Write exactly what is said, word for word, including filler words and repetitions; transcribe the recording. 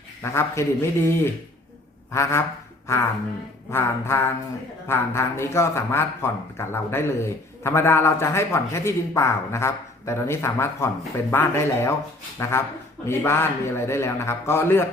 นะครับ เครดิตไม่ดี นะครับผ่านผ่านทางผ่านทางนี้ก็สามารถผ่อนกับเราได้เลย ธรรมดาเราจะให้ผ่อนแค่ที่ดินเปล่านะครับ แต่ตอนนี้สามารถผ่อนเป็นบ้านได้แล้วนะครับ มีบ้านมีอะไรได้แล้วนะครับ ก็เลือก